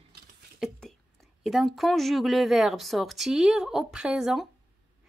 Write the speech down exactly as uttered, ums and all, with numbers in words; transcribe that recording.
T. إذا conjugue le verbe sortir au présent.